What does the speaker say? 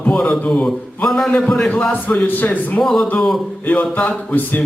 Бороду. Вона не берегла свою честь з молоду, і отак усім.